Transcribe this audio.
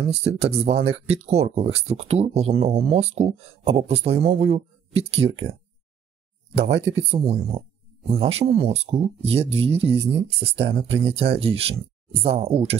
Так званих підкоркових структур головного мозку або, простою мовою, підкірки. Давайте підсумуємо. В нашому мозку є дві різні системи прийняття рішень. За участю